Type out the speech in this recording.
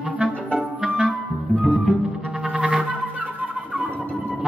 (no speech)